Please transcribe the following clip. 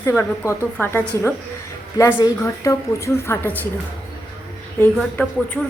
বুঝতে পারবে কত ফাটা ছিল। প্লাস এই ঘরটাও প্রচুর ফাটা ছিল, এই ঘরটা প্রচুর।